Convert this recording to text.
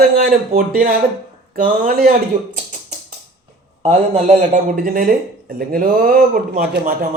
എങ്ങാനും പൊട്ടീനാകെ കാലി അടിക്കും. ആദ്യം നല്ല ലേട്ടാ പൊട്ടിച്ചിട്ടുണ്ടെങ്കിൽ, അല്ലെങ്കിലോ പൊട്ടി മാറ്റാം മാറ്റാം.